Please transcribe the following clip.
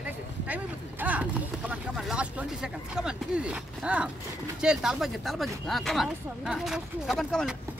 Time అయిపోతుంది. Come on come on, last 20 seconds. Come on, easy. చేయాలి, తలపకి తలపకి. Come on come on come on.